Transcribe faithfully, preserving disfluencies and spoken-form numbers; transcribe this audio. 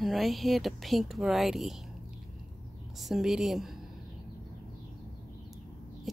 And right here, the pink variety, Cymbidium.